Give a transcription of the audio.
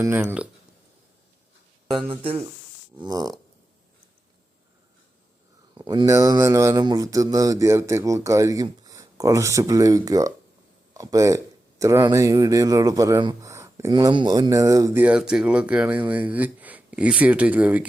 തന്നെയുണ്ട്. പഠനത്തിൽ ഉന്നത നിലവാരം പുലർത്തുന്ന വിദ്യാർത്ഥികൾക്കായിരിക്കും സ്കോളർഷിപ്പ് ലഭിക്കുക. അപ്പോൾ ഇത്രയാണ് ഈ വീഡിയോയിലൂടെ പറയാൻ. നിങ്ങളും ഉന്നത വിദ്യാർത്ഥികളൊക്കെ ആണെങ്കിൽ നിങ്ങൾക്ക് ഈസി ആയിട്ട് ലഭിക്കും.